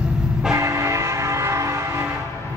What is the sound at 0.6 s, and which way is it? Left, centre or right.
Train, right.